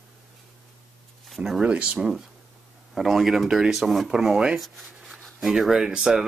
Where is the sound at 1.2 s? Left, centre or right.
Centre.